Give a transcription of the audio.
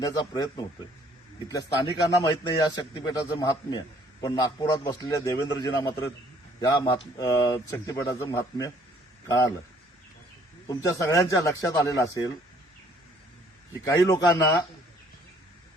प्रयत्न होतोय. इथल्या स्थानिकांना माहित नाही या शक्तिपीठाचं महात्म्य, पण नागपुरात बसलेल्या देवेंद्रजींना मात्र या शक्तिपीठाचं महात्म्य कळालं. तुमच्या सगळ्यांच्या लक्षात आलेलं असेल की काही लोकांना.